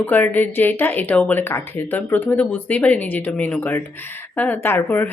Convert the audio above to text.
কার্ডের যে এটাও বলে কাঠের। তো আমি প্রথমে তো বুঝতেই পারিনি যে এটা মেনু কার্ড। হ্যাঁ, তারপর।